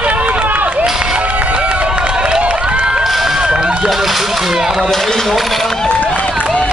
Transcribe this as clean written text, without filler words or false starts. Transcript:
Hier an der Spitze, aber der Elton.